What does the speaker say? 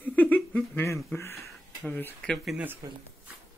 Bien. A ver, ¿qué opinas, Joel?